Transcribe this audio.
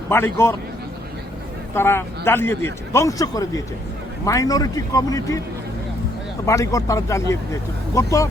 বাড়িঘর তারা জ্বালিয়ে দিয়েছে, ধ্বংস করে দিয়েছে। মাইনরিটি কমিউনিটির বাড়িঘর তারা জ্বালিয়ে দিয়েছে। গত